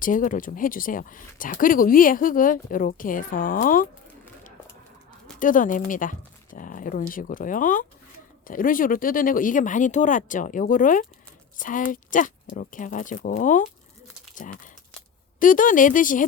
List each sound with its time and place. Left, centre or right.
0.0 s speech: left
5.4 s speech: left
15.4 s speech: left